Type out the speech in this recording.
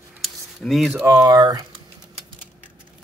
And these are